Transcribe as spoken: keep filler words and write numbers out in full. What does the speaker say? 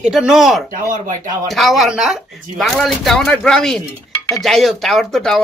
এটা নর। টাওয়ার ভাই, টাওয়ার। টাওয়ার না? জি ভাই। বাংলা লিগ টাওয়ার না গ্রামীণ? যাই হোক, টাওয়ার তো টাওয়ার।